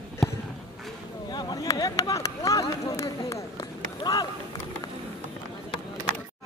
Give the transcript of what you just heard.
बढ़िया, एक नंबर।